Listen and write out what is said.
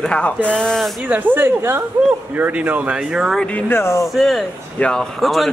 It out. Damn, these are sick, huh? You already know, man. You already know. Sick. Yo, which one